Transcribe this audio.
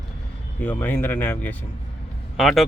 Ego Mahindra navigation, auto.